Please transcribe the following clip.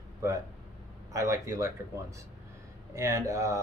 But I like the electric ones. And